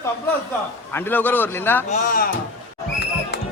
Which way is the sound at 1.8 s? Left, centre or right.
Left.